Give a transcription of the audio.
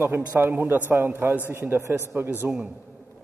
Noch im Psalm 132 in der Vesper gesungen.